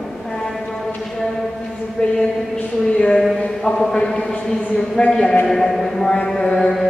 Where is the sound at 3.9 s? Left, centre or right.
Centre.